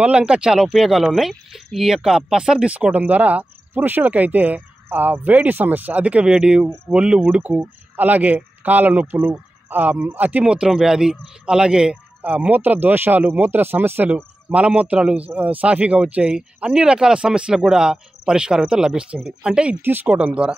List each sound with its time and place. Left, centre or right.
0.0 s speech: centre
2.7 s speech: right
7.3 s speech: right
10.4 s speech: centre
12.2 s speech: right
19.8 s speech: right
20.1 s speech: centre